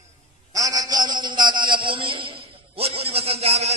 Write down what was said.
താൻ അധ്വാനിച്ചുണ്ടാക്കിയ ഭൂമി ഒരു ദിവസം രാവിലെ.